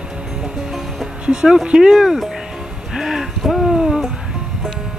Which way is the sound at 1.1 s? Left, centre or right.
Centre.